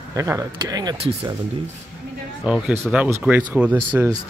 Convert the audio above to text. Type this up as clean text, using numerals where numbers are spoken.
I got a gang of 270s. Okay, so that was grade school. This is